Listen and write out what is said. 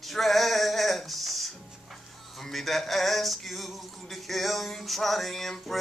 Dress for me to ask you who the hell you trying to impress.